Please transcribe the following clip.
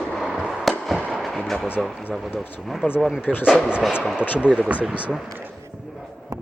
Nie dla zawodowców. No, bardzo ładny pierwszy serwis Wacka. On potrzebuje tego serwisu.